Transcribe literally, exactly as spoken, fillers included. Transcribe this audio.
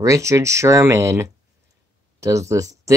Richard Sherman does the